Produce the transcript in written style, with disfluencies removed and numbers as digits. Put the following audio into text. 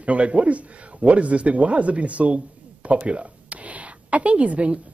I'm like, what is this thing? Why has it been so popular? I think it's been